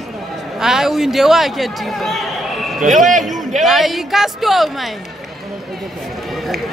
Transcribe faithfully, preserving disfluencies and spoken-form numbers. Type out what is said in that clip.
Hayi, uyu ndewake dhipa. Ndewenyu, ndewenyu. Hayi, customer.